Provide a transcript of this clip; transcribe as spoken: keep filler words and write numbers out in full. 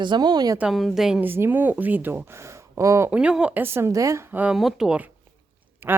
Замовлення там день зніму відео. О, у нього S M D мотор.